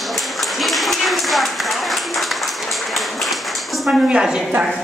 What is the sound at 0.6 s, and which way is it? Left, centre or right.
Clapping, centre.